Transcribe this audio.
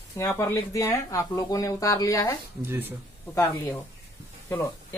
यहाँ पर लिख दिए हैं, आप लोगों ने उतार लिया है? जी सर। उतार लिए हो। चलो।